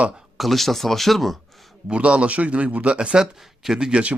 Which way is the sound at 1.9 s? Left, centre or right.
Centre.